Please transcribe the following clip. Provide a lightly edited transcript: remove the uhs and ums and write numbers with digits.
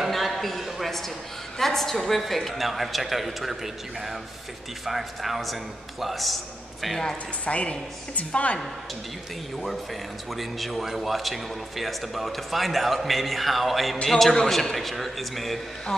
Not be arrested. That's terrific. Now, I've checked out your Twitter page. You have 55,000 plus fans. Yeah, it's exciting. It's fun. Do you think your fans would enjoy watching a little Fiesta Bow to find out maybe how a major motion picture is made?